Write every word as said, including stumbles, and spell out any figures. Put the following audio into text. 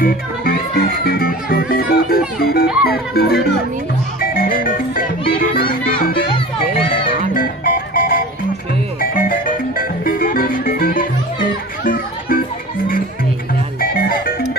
Qué bárbaro. Che. Mirá.